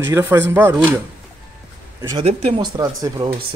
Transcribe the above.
Gira faz um barulho. Eu já devo ter mostrado isso aí pra você.